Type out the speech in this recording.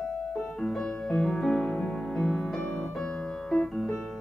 (no speech)